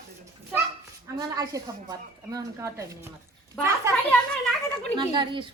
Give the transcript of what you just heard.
আমি এখন আইসে খাবো ভাত, আমি এখন খাওয়ার টাইম নেই আমার। ভাত খাইলে আমরা না খেয়ে থাকবো নাকি? না গাড়ি।